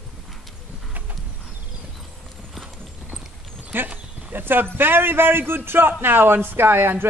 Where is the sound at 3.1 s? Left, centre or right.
Centre.